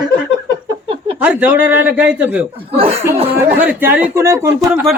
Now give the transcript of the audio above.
अरे जवळ राहिलं गाईचं भेव. बरं, चारी कुणे कोण कोण.